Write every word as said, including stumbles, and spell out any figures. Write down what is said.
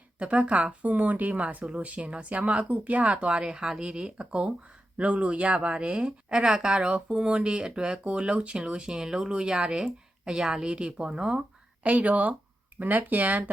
တပတ်ခါ full moon day မှာဆိုလို့ရှိရင်တော့ဆရာမအခုပြသွားတဲ့ဟာလေးတွေအကုန်လုပ်လို့ရပါတယ်အဲ့ဒါကတော့ full moon day အတွက်ကိုလုပ်ချင်လို့ရှိရင်လုပ်လို့ရတဲ့အရာလေးတွေပေါ့နော်အဲ့တော့မနက်ဖြန်။